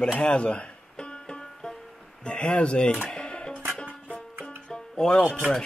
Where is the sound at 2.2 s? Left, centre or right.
Centre.